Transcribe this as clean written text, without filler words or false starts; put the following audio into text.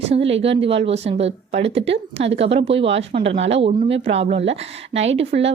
வந்து leg on the wall position படுத்துட்டு அதுக்கப்புறம் போய் வாஷ் பண்ணுறனால ஒன்றுமே ப்ராப்ளம் இல்லை. நைட்டு ஃபுல்லாக.